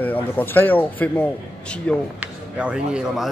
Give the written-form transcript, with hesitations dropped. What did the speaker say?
Om der går 3 år, 5 år, 10 år, er afhængig af, hvor meget.